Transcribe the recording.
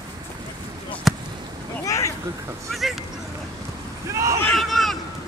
Good cross.